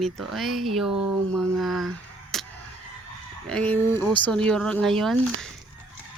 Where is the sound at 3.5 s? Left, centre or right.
Centre.